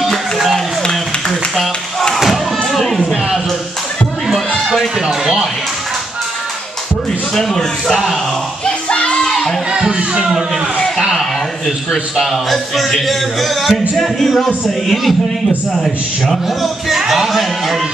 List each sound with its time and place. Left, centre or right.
2.1 s crowd: centre
5.2 s speech: centre
7.3 s speech: centre
8.6 s music: left
9.2 s crowd: centre
9.7 s a sound: right
11.1 s a man's voice: centre
17.1 s a sound: centre